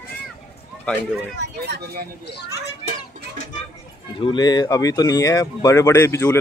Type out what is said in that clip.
खाएंगे भाई। झूले अभी तो नहीं है, बड़े बड़े भी झूले।